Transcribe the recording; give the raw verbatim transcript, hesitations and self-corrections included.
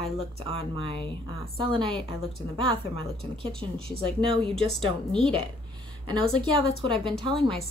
I looked on my uh, selenite, I looked in the bathroom, I looked in the kitchen. She's like, no, you just don't need it. And I was like, yeah, that's what I've been telling myself.